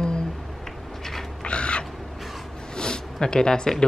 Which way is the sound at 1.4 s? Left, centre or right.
Left.